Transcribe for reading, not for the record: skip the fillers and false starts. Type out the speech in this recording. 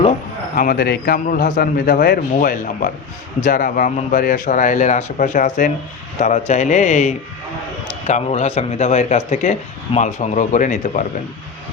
হলো আমাদের এই কামরুল হাসান মৃধা ভাইয়ের মোবাইল নাম্বার। যারা ব্রাহ্মণবাড়িয়া সরাইলের আশেপাশে আছেন তারা চাইলে এই কামরুল হাসান মৃধা ভাইয়ের কাছ থেকে মাল সংগ্রহ করে নিতে পারবেন।